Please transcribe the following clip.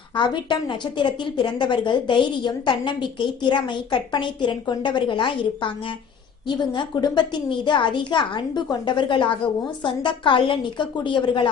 அவிட்டம் நட்சத்திரத்தில் பிறந்தவர்கள் தைரியம், தன்னம்பிக்கை, திறமை, கற்பனை திறன் கொண்டவர்களா இருப்பாங்க. இவங்க குடும்பத்தின் மீது அதிக அன்பு கொண்டவர்களாகவும் சொந்த காலில் நிற்கக்கூடியவர்களாகவும்.